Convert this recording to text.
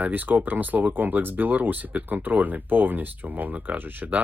Військово-промисловий комплекс Білорусі підконтрольний повністю, умовно кажучи, да.